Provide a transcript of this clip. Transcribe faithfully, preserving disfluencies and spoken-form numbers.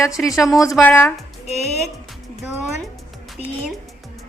श्रीषा, मोज बाळा. एक, दोन, तीन.